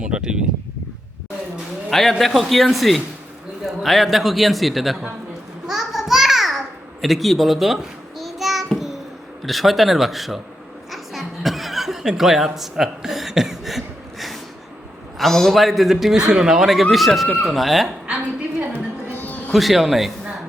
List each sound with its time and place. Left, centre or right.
0.0 s a sound: centre
1.9 s a man's voice: centre
5.6 s a sound: centre
9.4 s a man's voice: centre
10.9 s chuckle: centre
15.2 s a man's voice: centre
19.1 s music: left
19.5 s a man's voice: centre